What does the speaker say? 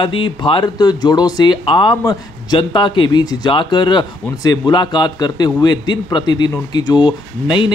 गांधी भारत जोड़ो से आम जनता के बीच जाकर उनसे मुलाकात करते हुए दिन प्रतिदिन उनकी जो नई।